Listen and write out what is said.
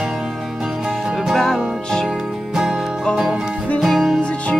About you, all the things that you.